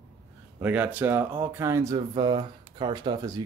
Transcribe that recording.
But I got all kinds of car stuff, as you